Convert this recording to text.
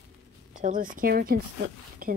Till this camera can.